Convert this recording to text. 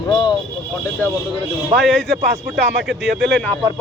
Content দেওয়া বন্ধ করে দেবো। ভাই, এই যে পাসপোর্টটা আমাকে দিয়ে দিলেন, আপার।